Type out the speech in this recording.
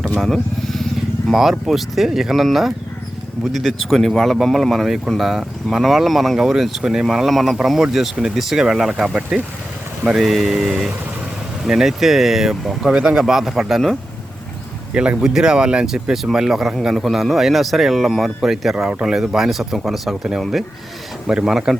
అనుకుంటున్నాను. మార్పు వస్తే ఇకనన్నా బుద్ధి తెచ్చుకొని వాళ్ళ బొమ్మలు మనం వేయకుండా మన వాళ్ళని మనం గౌరవించుకొని మనల్ని మనం ప్రమోట్ చేసుకునే దిశగా వెళ్ళాలి. కాబట్టి మరి నేనైతే ఒక విధంగా బాధపడ్డాను, వీళ్ళకి బుద్ధి రావాలి అని చెప్పేసి మళ్ళీ ఒక రకంగా అనుకున్నాను. అయినా సరే వీళ్ళ మార్పు అయితే రావటం లేదు, బానిసత్వం కొనసాగుతూనే ఉంది. మరి మనకంటూ.